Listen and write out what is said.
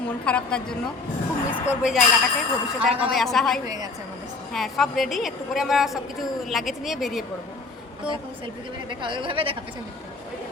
মন খারাপ তার জন্য, খুব মিস করবো এই জায়গাটাকে, ভবিষ্যতে আর কবে আসা হয়। হয়ে গেছে আমাদের। হ্যাঁ, সব রেডি, একটু পরে আমরা সব কিছু লাগেজ নিয়ে বেরিয়ে পড়বো। তো সেলফি ক্যামেরা দেখা, ওইভাবে দেখা, পেছন দিক থেকে।